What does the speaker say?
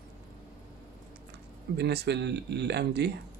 بالنسبة لل MD.